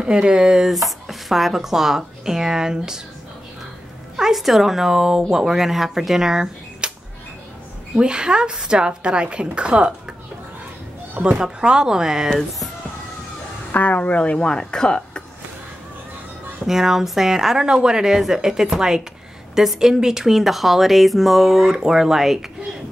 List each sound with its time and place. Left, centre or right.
0.0 s speech: centre
0.8 s speech: centre
4.2 s speech: centre
8.0 s a woman's voice: centre
11.2 s speech: centre
13.7 s speech: left; by 15.2 s centre
16.6 s a woman's voice: centre